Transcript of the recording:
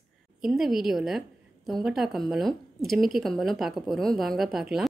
இந்த வீடியோவில் தொங்கட்டா கம்பலும் ஜிமிக்கி கம்பலும் பார்க்க போகிறோம். வாங்க பார்க்கலாம்.